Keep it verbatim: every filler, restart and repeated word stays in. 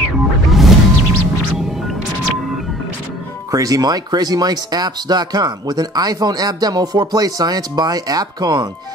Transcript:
Crazy Mike, Crazy Mike's Apps dot com with an iPhone app demo for Play Science by AppKong.